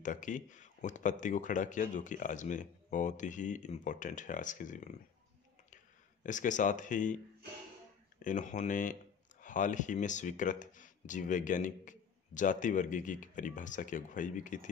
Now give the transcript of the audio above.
की उत्पत्ति को खड़ा किया, जो कि आज में बहुत ही इम्पोर्टेंट है आज के जीवन में। इसके साथ ही इन्होंने हाल ही में स्वीकृत जीव वैज्ञानिक जाति वर्गीकरण की परिभाषा की अगुवाई भी की थी।